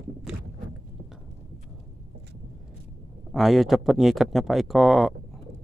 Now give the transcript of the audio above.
Ayo cepet ngikatnya Pak Eko.